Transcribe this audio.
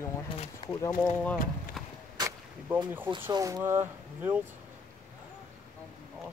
Jongens, het groeit allemaal, die boom die groeit zo wild.